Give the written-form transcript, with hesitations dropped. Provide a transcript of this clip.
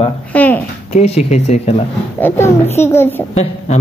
হ্যাঁ। কে শিখাইছে খেলা? তুমি শিখেছো। হ্যাঁ।